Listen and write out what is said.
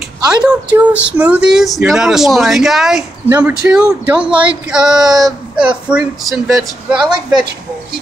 I don't do smoothies. You're not a smoothie guy? Number two, don't like fruits and vegetables. I like vegetables.